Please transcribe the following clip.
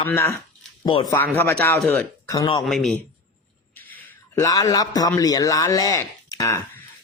ำนะโปรดฟังข้าพเจ้าเถิดข้างนอกไม่มี ร้านรับทำเหรียญร้านแรก